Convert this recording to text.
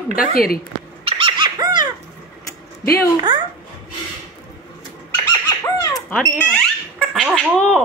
Duck ये रही। बेऊ, अरे ओहो।